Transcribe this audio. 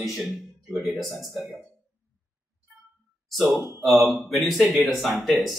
To a data science career. So when you say data scientist,